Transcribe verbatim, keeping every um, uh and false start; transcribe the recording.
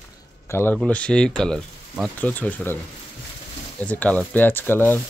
কালারগুলো সেই কালার, মাত্র ছয়শো টাকা। এই যে কালার, পেঁয়াজ কালার।